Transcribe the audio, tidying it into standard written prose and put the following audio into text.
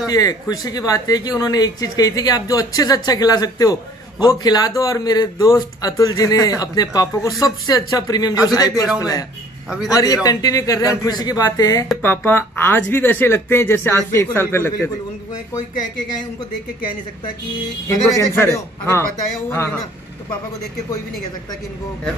ये खुशी की बात है कि उन्होंने एक चीज कही थी कि आप जो अच्छे से अच्छा खिला सकते हो वो खिला दो, और मेरे दोस्त अतुल जी ने अपने पापा को सबसे अच्छा प्रीमियम जूस अभी तक दे रहा हूँ मैं, और ये कंटिन्यू कर रहे हैं। खुशी की बात है, पापा आज भी वैसे लगते हैं जैसे आज से एक साल पहले लगते थे। उनको कोई कह के कहे, उनको देख के कह नहीं सकता कि इनको कैंसर है। अगर बताया वो नहीं ना, तो पापा को देख के कोई भी नहीं कह सकता कि इनको।